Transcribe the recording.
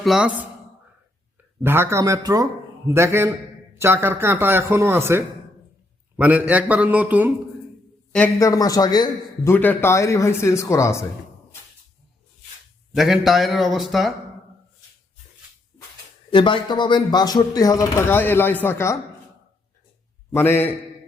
Plus, Dhaka metro. দেখেন চাকার কাঁটা এখনও আছে, মানে একবারে নতুন, 1-1.5 মাস আগে দুইটা টায়ারই ভাই চেঞ্জ করা আছে। দেখেন টায়ারের অবস্থা। এই বাইকটা পাবেন 62,000 টাকা, এলআই চাকা, মানে।